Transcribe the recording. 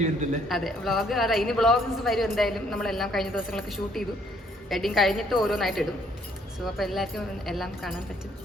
അതെ, വ്ളോഗ് അതെ, ഇനി വ്ളോഗ്സ് വരും എന്തായാലും. നമ്മളെല്ലാം കഴിഞ്ഞ ദിവസങ്ങളൊക്കെ ഷൂട്ട് ചെയ്തു. വെഡിങ് കഴിഞ്ഞിട്ട് ഓരോന്നായിട്ട് ഇടും. സോ അപ്പോൾ എല്ലാവർക്കും എല്ലാം കാണാൻ പറ്റും.